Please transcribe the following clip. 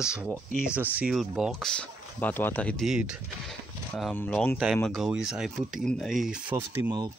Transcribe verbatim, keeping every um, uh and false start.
This is a sealed box, but what I did um, long time ago is I put in a fifty mil.